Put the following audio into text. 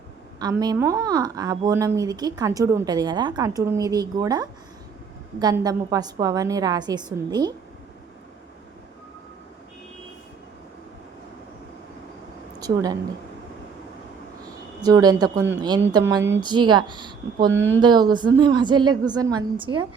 అమ్మేమో ఆ బోనం మీదకి కంచుడు ఉంటుంది కదా, కంచుడు మీదకి కూడా గంధము పసుపు అవన్నీ రాసేస్తుంది. చూడండి, చూడు ఎంత మంచిగా పొందుగా కూర్చుంది మా చెల్లె. కూర్చొని మంచిగా.